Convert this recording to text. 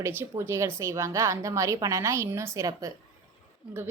பிடிச்சி பூஜைகள் செய்வாங்க. அந்த மாதிரி பண்ணினா இன்னும் சிறப்பு. உங்கள்.